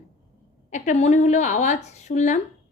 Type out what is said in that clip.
একটা মনে হলো আওয়াজ শুনলাম।